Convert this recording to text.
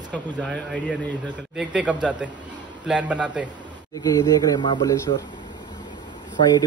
इसका कुछ आइडिया नहीं इधर का। देखते कब जाते, प्लान बनाते। देखिए ये देख रहे हैं महाबलेश्वर 580।